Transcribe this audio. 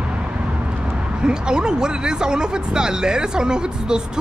I don't know what it is. I don't know if it's that lettuce. I don't know if it's those two.